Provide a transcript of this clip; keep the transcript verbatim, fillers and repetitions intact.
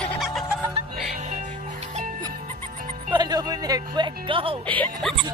Run over there, quick, go!